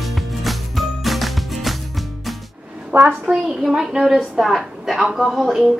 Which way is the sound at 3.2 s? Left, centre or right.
Centre.